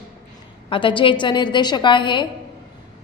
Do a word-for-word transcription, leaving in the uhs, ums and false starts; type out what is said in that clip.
आता जेचा निर्देशक आहे.